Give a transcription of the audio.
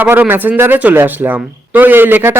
আবারও মেসেঞ্জারে চলে আসলাম। তো এই লেখাটা